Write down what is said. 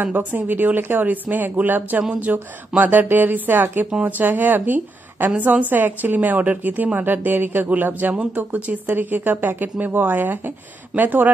Unboxing video लेके, और इसमें है गुलाब जामुन जो मदर डेयरी से आके पहुंचा है। अभी अमेज़न से एक्चुअली मैं ऑर्डर की थी मदर डेयरी का गुलाब जामुन, तो कुछ इस तरीके का पैकेट में वो आया है। मैं थोड़ा